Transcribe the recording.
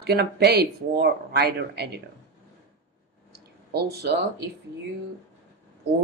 Gonna pay for Writer Editor. Also, if you